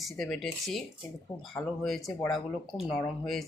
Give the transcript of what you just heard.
মিক্সিতে বেটেছি, কিন্তু খুব ভালো হয়েছে, বড়াগুলো খুব নরম হয়েছে।